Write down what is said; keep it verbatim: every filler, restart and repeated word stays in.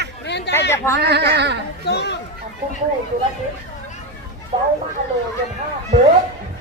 ใกล้จะพร้อมแล้วจ้ะ คุณครูสุรศิษฐ์ เบ้ามาโลจนห้าเบิด